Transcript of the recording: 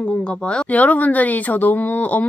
건가 봐요. 여러분들이 저 너무